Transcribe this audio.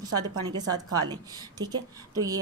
सादे पानी के साथ खा लें, ठीक है। तो ये।